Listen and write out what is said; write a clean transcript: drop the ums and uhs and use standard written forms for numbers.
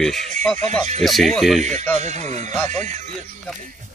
Peixe. Esse queijo. Tá com ração de peixe.